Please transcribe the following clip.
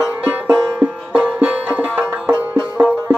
(no speech)